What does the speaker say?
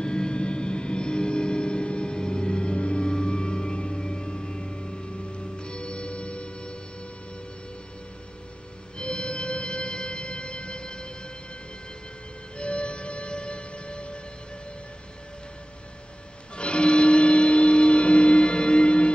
(no speech)